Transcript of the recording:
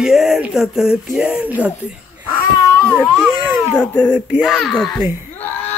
Despiértate, despiértate. Despiértate, despiértate.